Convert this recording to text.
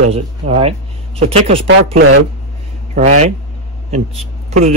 Does it. All right. So take a spark plug, all right, and put it